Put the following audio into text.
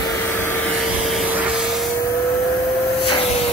(no speech)